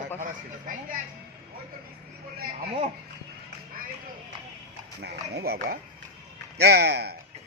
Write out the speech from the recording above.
নামো নামো বাবা। হ্যাঁ।